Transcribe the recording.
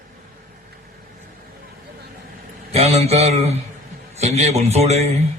त्यानंतर संजय बनसोडे.